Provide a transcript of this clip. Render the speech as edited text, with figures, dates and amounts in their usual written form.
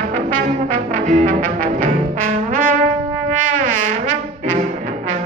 (no speech)